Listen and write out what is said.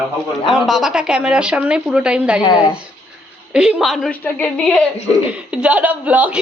আমার বাবাটা ক্যামেরার সামনে পুরো টাইম দাঁড়িয়ে রয়েছে। এই মানুষটাকে নিয়ে যারা ব্লগ।